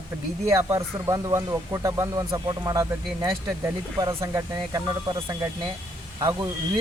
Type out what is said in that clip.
ಬೀದಿ ವ್ಯಾಪಾರಸ್ಥರು ಬಂದು ಒಂದು ಒಕ್ಕೂಟ ಬಂದು ಒಂದು ಸಪೋರ್ಟ್ ಮಾಡತೈತಿ. ನೆಕ್ಸ್ಟ್ ದಲಿತ ಪರ ಸಂಘಟನೆ, ಕನ್ನಡ ಪರ ಸಂಘಟನೆ ಹಾಗೂ ವಿವಿಧ.